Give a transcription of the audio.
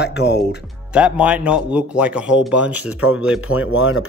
Black gold. That might not look like a whole bunch. There's probably a 0.1, a